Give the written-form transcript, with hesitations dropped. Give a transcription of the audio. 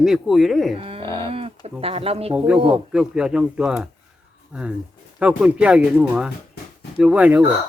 มีคู่อยู่เด้ คุณตาเรามี หก คู่ ยกหกยกเสือสองตัว ถ้าคุณเจ้าอยู่หัว อยู่ไว้เหนืออก